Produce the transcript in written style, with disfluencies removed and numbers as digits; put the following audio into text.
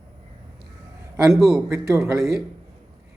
அன்பு பெற்றோர்களே.